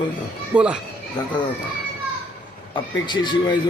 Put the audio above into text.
बोला. जाता जाता अपेक्षेशिवाय जो.